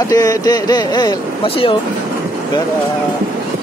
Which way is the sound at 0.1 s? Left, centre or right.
Centre.